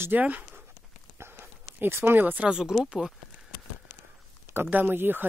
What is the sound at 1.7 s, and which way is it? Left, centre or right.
Speech, right.